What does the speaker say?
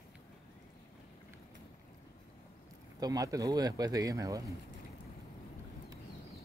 Tomate el jugo y después seguís mejor.